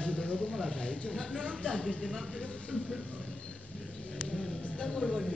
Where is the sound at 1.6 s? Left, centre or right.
Left.